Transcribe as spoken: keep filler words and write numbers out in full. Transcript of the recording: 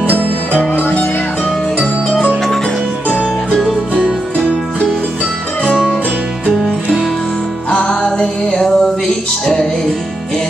I live each day in.